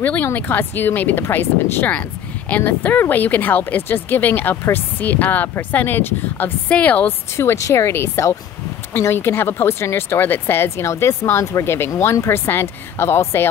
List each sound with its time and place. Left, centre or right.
0.0 s speech: left
7.3 s speech: left